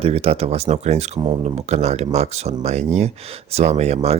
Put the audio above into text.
Вітати вас на українськомовному каналі Max on Many. З вами я, Макс.